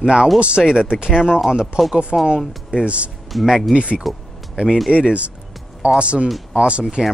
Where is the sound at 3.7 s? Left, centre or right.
Right.